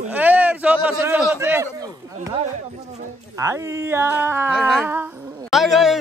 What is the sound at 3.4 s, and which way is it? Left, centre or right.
A man's voice, centre.